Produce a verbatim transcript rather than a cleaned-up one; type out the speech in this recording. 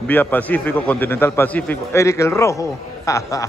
Vía Pacífico, Continental Pacífico, Eric el Rojo.